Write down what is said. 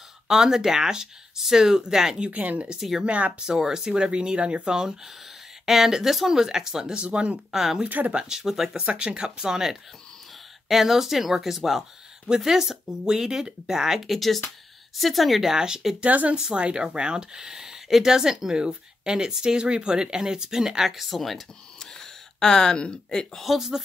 on the dash so that you can see your maps or see whatever you need on your phone. And this one was excellent. This is one we've tried a bunch with like the suction cups on it, and those didn't work as well. With this weighted bag, it just sits on your dash. It doesn't slide around. It doesn't move, and it stays where you put it, and it's been excellent. It holds the